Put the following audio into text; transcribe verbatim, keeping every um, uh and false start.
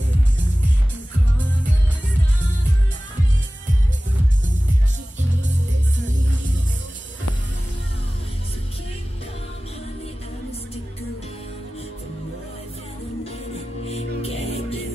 And karma's not a liar. She keeps me. So keep calm, honey, I'ma stick around for more than a minute. Get you.